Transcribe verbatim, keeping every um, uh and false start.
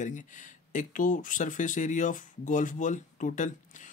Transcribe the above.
करेंगे। एक तो surface area of golf ball total।